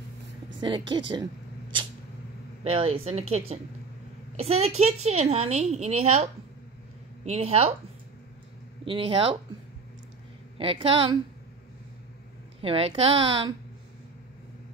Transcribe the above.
It's in the kitchen. Bailey, it's in the kitchen. It's in the kitchen, honey. You need help? You need help? You need help? Here I come. Here I come.